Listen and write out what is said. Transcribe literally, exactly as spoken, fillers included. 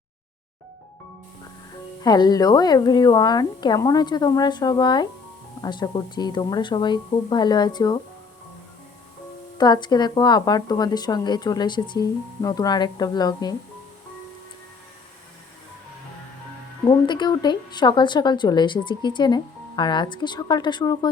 Hello everyone, কেমন আছো তোমরা সবাই? আশা করছি তোমরা সবাই খুব ভালো আছো। তো আজকে দেখো আবার তোমাদের সঙ্গে চলে এসেছি নতুন আর একটা ব্লগে। ঘুম থেকে উঠেই সকাল সকাল চলে এসেছি কিচেনে, আর আজকে সকালটা শুরু।